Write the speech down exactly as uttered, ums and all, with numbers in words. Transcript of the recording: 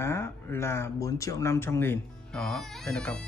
Là bốn triệu năm trăm nghìn. Đó, đây là cặp.